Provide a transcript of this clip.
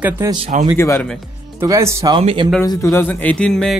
करते हैं Xiaomi के बारे में। तो guys Xiaomi MWC 2018 में।